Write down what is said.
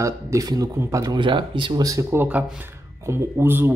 Definido como padrão já, e se você colocar como uso.